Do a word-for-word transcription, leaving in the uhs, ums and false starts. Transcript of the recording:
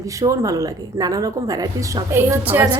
ভীষণ ভালো লাগে। নানা রকম ভ্যারাইটিস সব। এই হচ্ছে।